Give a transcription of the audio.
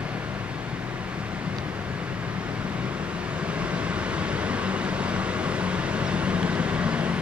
(no speech)